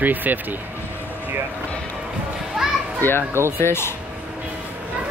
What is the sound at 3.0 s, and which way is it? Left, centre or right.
Speech, left.